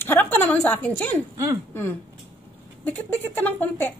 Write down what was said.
Harap ka naman sa akin, Chin. Dikit-dikit ka ng konti.